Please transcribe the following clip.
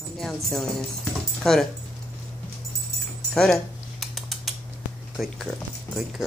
Calm down, silliness. Coda. Coda. Good girl. Good girl.